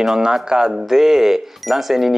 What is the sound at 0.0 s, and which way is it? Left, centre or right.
Speech, centre.